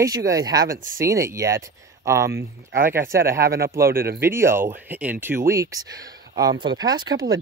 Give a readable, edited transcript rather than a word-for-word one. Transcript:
In case you guys haven't seen it yet, like I said, I haven't uploaded a video in 2 weeks. For the past couple of